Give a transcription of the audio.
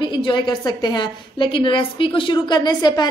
भी इंजॉय कर सकते हैं। लेकिन रेसिपी को शुरू करने से पहले।